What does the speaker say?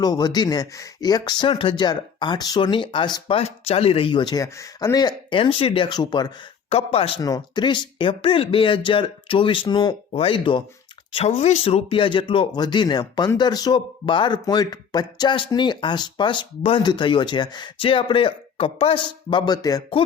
વધીને 61,800ની આસપાસ ચાલી રહ્યો છે. અને એનસીડેક્સ ઉપર કપાસનો 30 એપ્રિલ 2024નો વાયદો 26 રૂપિયા જેટલો વધીને 1512.50ની આસપાસ બંધ થયો છે, જે આપણે કપાસ બાબતે ખૂબ.